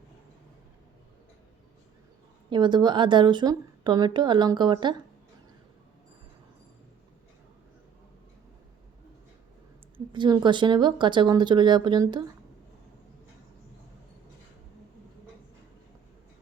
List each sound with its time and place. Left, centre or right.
2.5 s a woman's voice: centre
10.1 s a woman's voice: centre